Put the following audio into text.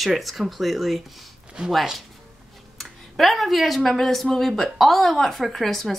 Sure, it's completely wet. But I don't know if you guys remember this movie, but All I Want for Christmas.